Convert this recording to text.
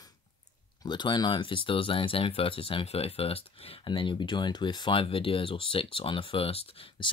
The 29th is still the same 30th, same 31st, and then you'll be joined with 5 videos or 6 on the 1st, the